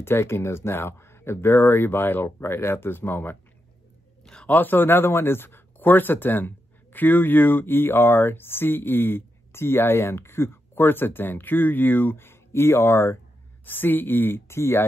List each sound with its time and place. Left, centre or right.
0.0 s speech: left
4.2 s a sound: centre
4.5 s speech: left
13.7 s speech: left